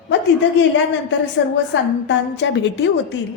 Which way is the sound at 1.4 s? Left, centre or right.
Left.